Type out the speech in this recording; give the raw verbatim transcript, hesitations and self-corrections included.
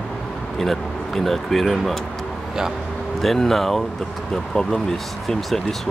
In a in the aquarium lah. Yeah. Then now the the problem is seems that this.